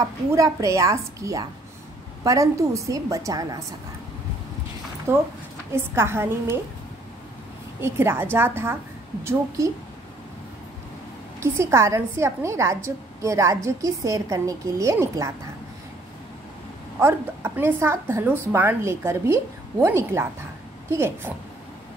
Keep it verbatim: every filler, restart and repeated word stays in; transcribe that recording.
पूरा प्रयास किया, परंतु उसे बचा ना सका। तो इस कहानी में एक राजा था जो कि किसी कारण से अपने राज्य राज्य की सैर करने के लिए निकला था और अपने साथ धनुष बाण लेकर भी वो निकला था, ठीक है।